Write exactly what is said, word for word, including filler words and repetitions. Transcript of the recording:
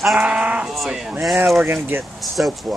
Ah! Now we're gonna get soap water.